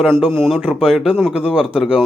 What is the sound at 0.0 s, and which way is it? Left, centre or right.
A man's voice, centre.